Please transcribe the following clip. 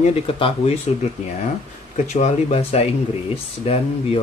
Diketahui sudutnya kecuali bahasa Inggris dan